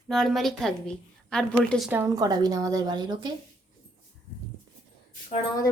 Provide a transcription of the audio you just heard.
Normally থাকবি, আর voltage down করাবি না আমাদের বাড়ির, ওকে? কারণ আমাদের।